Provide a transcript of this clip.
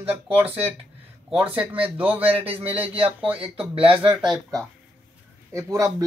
अंदर cord set, cord set में दो वेराइटीज मिलेगी आपको। एक तो ब्लेजर टाइप का, ये पूरा।